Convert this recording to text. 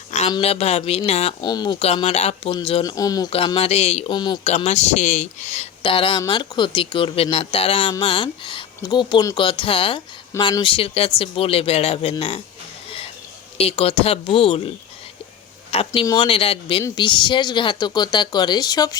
আমরা ভাবি না অমুক আমার আপনজন, অমুক আমার এই, অমুক আমার সেই, তারা আমার ক্ষতি করবে না, তারা আমার গোপন কথা মানুষের কাছে বলে বেড়াবে না। এ কথা ভুল। আপনি মনে রাখবেন, বিশ্বাসঘাতকতা করে সব।